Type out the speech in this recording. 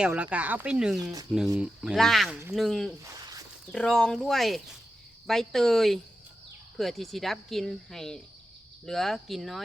แล้วก็เอาไปนึ่ง นึ่ง แม่น ล้าง นึ่ง รองด้วยใบเตย เพื่อที่สิดับกลิ่นให้เหลือกลิ่นน้อย